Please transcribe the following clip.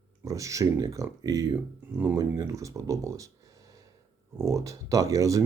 розчинником. І, ну, мені не дуже сподобалось. От. Так, я розумію.